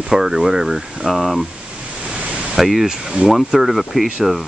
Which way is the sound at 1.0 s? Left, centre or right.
Centre.